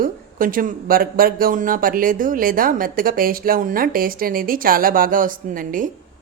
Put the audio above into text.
కొంచెం బరక్ బరక్గా ఉన్నా పర్లేదు, లేదా మెత్తగా పేస్ట్లా ఉన్న టేస్ట్ అనేది చాలా బాగా వస్తుందండి.